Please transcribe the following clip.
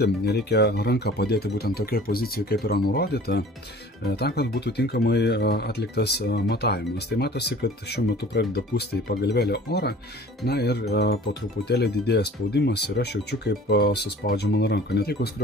Reikia ranką padėti būtent tokioj pozicijoj, kaip yra nurodyta, tam, kad būtų tinkamai atliktas matavimas. Tai matosi, kad šiuo metu pradeda pūsti į pagalvėlę orą, na ir po truputėlį didėja spaudimas ir aš jaučiu, kaip suspaudžia mano ranką. Netlikus.